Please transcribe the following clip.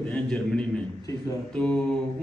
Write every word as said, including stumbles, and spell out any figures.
हैं जर्मनी में। ठीक है। तो।